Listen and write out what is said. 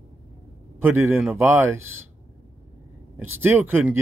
Put it in a vise and still couldn't get